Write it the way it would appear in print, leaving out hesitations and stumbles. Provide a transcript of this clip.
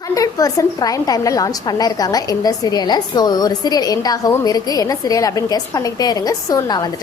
100% prime டைம்ல launch பண்ண இருக்காங்க இந்த சீரியலை. ஸோ ஒரு சீரியல் எண்டாகவும் இருக்கு. என்ன சீரியல் அப்படின்னு கெஸ் பண்ணிக்கிட்டே இருங்க. ஸோ நான் வந்துட்டு.